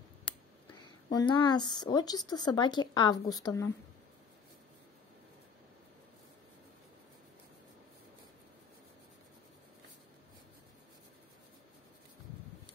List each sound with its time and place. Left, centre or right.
1.1 s speech: centre